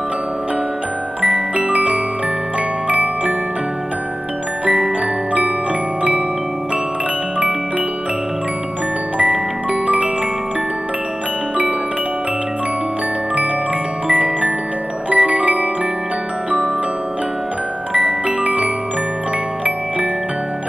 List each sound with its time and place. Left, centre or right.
1.2 s music: right
2.9 s tick-tock: right
9.2 s music: right
14.0 s music: right
17.9 s music: right